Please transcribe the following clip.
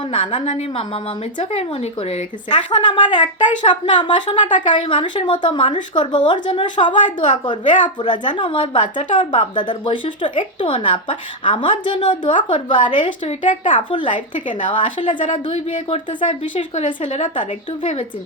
নানা নানি মামা মামি চোখের মনি করে রেখেছে। এখন আমার একটাই স্বপ্ন, আমার সোনাটাকে আমি মানুষের মতো মানুষ করব। ওর জন্য সবাই দোয়া করবে আপুরা, যেন আমার বাচ্চাটা ওর বাপ দাদার বৈশিষ্ট্য একটুও না পায়। আমার জন্য দোয়া করবো। আর এই স্টোরিটা একটা আপুর লাইফ থেকে নেওয়া। আসলে যারা দুই বিয়ে করতে চায়, বিশেষ করে ছেলেরা, তারা একটু ভেবে চিন্তে।